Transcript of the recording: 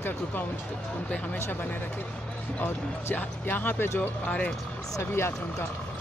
का कृपा उन पे हमेशा बने रखे और यहाँ पे जो आ रहे सभी यात्रियों का।